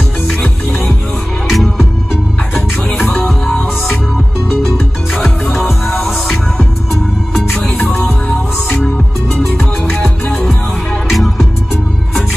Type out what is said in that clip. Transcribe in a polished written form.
Just me and you. I got 24 hours, 24 hours, 24 hours. You won't have nothing on.